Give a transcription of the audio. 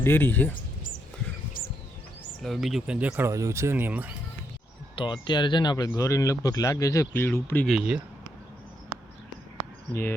Dairy છે, એટલે હવે બીજું કંઈ દેખાડવા જેવું છે નહીં એમાં. તો અત્યારે છે ને આપણે ગરીને લગભગ લાગે છે પીળ ઉપડી ગઈ છે. જે.